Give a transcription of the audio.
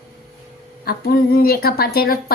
आपण एका पातेल्यात.